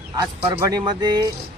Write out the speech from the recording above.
आज परभणीमध्ये.